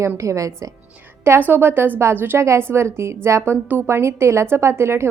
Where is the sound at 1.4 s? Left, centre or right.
Right.